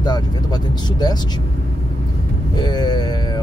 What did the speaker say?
O vento batendo de sudeste.